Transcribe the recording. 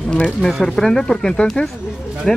Me sorprende porque entonces